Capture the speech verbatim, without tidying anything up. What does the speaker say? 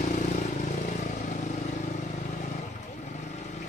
(no speech)